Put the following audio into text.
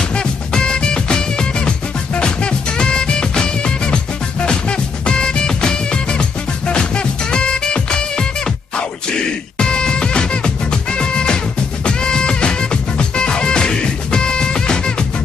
Howie T.